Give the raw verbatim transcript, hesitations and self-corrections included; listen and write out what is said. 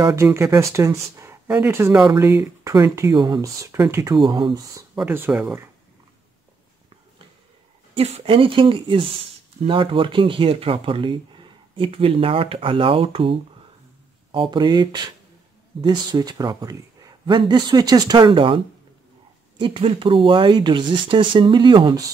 Charging capacitance, and it is normally twenty ohms, twenty-two ohms, whatsoever. If anything is not working here properly, it will not allow to operate this switch properly. When this switch is turned on, it will provide resistance in milliohms.